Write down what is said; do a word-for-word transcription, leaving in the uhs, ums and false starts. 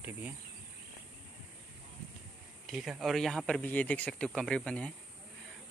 भी हैं, ठीक है। और यहाँ पर भी ये देख सकते हो कमरे बने हैं।